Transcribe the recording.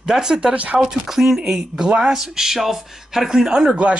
That's it. That is how to clean a glass shelf, how to clean under glass.